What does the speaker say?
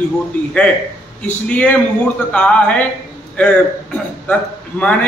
होती है। इसलिए मुहूर्त कहा है। माने।